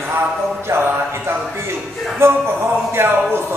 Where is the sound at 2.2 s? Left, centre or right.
Right.